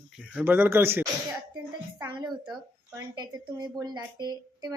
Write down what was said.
Okay, आणि बदल करशील? ते अत्यंत चांगलं होतं, पण त्याच्यात तुम्ही बोलला ते.